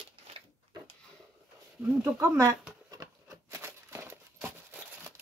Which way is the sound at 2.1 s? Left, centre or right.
Right.